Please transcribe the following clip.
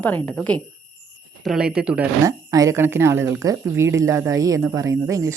പറയേണ്ടത്. ഓക്കെ, പ്രളയത്തെ തുടർന്ന് ആയിരക്കണക്കിന് ആളുകൾക്ക് വീടില്ലാതായി എന്ന് പറയുന്നത് ഇംഗ്ലീഷിൽ.